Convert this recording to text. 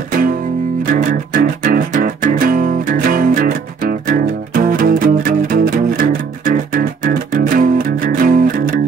(no speech)